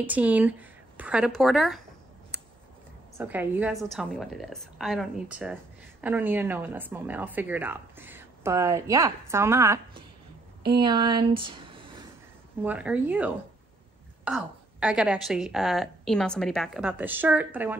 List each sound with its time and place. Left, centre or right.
0.0 s a woman's voice: centre
3.2 s a woman's voice: centre
12.6 s a woman's voice: centre